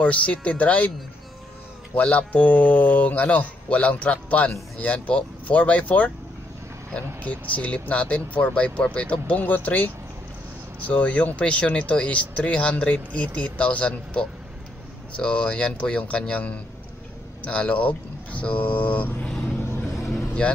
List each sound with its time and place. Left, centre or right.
0.0 s speech: left
2.0 s speech: left
10.9 s speech: left